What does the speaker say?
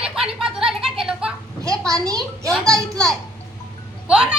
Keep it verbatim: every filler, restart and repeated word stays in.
पाणी पाजू राहिले का ते लोक? हे पाणी एवढा इथलं आहे. कोण?